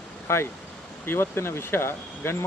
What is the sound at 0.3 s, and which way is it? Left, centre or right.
Speech, left.